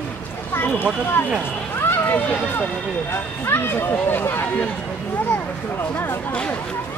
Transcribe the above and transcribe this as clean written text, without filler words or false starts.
হঠাৎ করে।